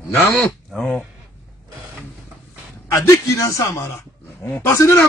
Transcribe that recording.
Naamu. A di ki nan sama ra. Parce que ne na.